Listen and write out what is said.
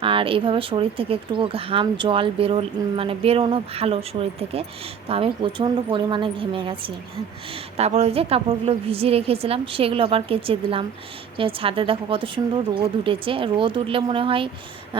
আর এইভাবে শরীর থেকে একটু ঘাম জল মানে বেরোনো ভালো শরীর থেকে। তো আমি প্রচণ্ড পরিমাণে ঘেমে গেছি। তারপর ওই যে কাপড়গুলো ভিজিয়ে রেখেছিলাম সেগুলো আবার কেচে দিলাম। যে ছাদে দেখো কত সুন্দর রোদ উঠেছে, রোদ উঠলে মনে হয়।